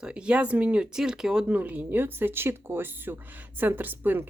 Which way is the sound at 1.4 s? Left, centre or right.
Right.